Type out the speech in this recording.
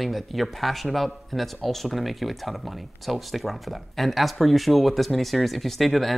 That you're passionate about and that's also going to make you a ton of money. So stick around for that. And as per usual with this mini series, if you stay to the end,